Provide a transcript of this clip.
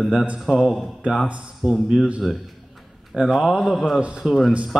And that's called gospel music. And all of us who are inspired.